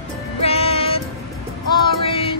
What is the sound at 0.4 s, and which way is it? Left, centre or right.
Music, centre.